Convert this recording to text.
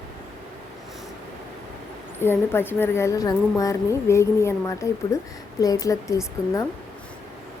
ఇవన్నీ పచ్చిమిరకాయలు రంగు మారిని వేగినాయి అనమాట. ఇప్పుడు ప్లేట్లోకి తీసుకుందాం.